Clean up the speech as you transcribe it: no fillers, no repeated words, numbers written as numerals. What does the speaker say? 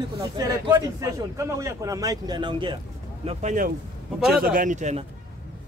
It's a recording session. Kama huyu ako na mic ndiye anaongea. Nafanya mchezo gani tena?